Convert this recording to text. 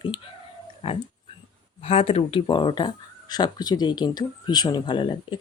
আর ভাত, রুটি, পরোটা সব কিছু দিয়েই কিন্তু ভীষণই ভালো লাগে।